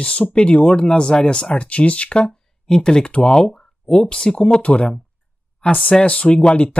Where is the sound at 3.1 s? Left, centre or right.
Left.